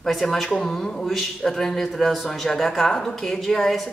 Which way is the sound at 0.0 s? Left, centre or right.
Centre.